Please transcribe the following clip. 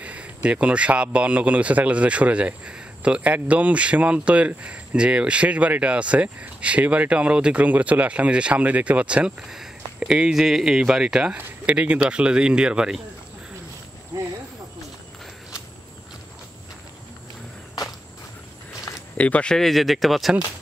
যে কোনো সাপ বা অন্য কোনো কিছু থাকলে যাতে সরে যায়। তো একদম সীমান্তের যে শেষ বাড়িটা আছে সেই বাড়িটা আমরা অতিক্রম করে চলে আসলাম। এই যে সামনে দেখতে পাচ্ছেন এই যে এই বাড়িটা, এটাই কিন্তু আসলে যে ইন্ডিয়ার বাড়ি। এই পাশে এই যে দেখতে পাচ্ছেন।